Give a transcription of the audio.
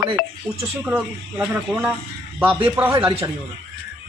মানে উচ্চশৃঙ্খলা চলাফেরা করো না বা বেপরোয়া হয়ে গাড়ি চালিও না।